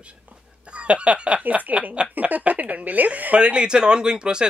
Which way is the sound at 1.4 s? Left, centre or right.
Right.